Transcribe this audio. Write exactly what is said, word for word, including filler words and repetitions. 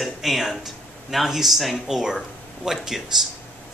And, now he's saying or. What gives?